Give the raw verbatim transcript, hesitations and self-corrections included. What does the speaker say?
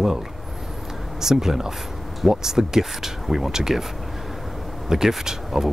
World. Simple enough. What's the gift we want to give? The gift of a